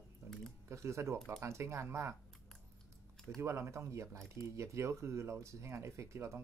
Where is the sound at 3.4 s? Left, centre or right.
Right.